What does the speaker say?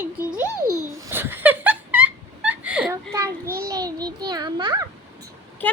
দিলি চোখটা গেলে দিদি আমার।